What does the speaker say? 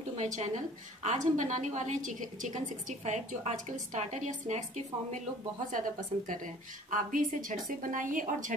To my channel. आज हम बनाने वाले हैं चिकन 65, जो आजकल स्टार्टर या स्नैक्स के फॉर्म में लोग बहुत ज़्यादा पसंद कर रहे हैं। आप भी इसे झट से बनाइए और झट।